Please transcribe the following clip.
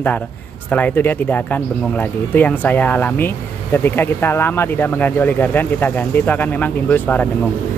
Setelah itu dia tidak akan bengung lagi. Itu yang saya alami ketika kita lama tidak mengganti oli gardan, kita ganti itu akan memang timbul suara dengung.